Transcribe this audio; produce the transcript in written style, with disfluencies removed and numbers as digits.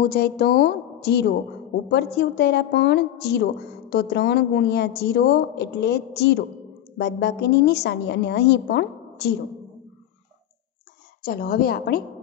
જાય તો 0, ઉપરથી ઉતાર્યા પણ 0, તો 3 ગુણ્યા 0 એટલે 0, બાદબાકીની નિશાની, અને અહીં પણ 0. ચલો હવે આપણે